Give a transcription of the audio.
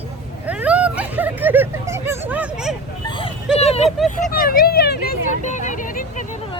வீடியோல பேசிட்டு.